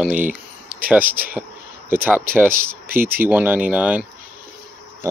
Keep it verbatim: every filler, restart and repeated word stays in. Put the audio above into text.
On the test, the TopTes P T one ninety-nine.